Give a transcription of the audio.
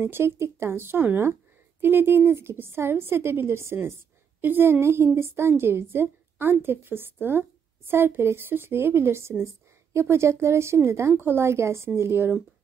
Çektikten sonra dilediğiniz gibi servis edebilirsiniz. Üzerine Hindistan cevizi, Antep fıstığı serperek süsleyebilirsiniz. Yapacaklara şimdiden kolay gelsin diliyorum.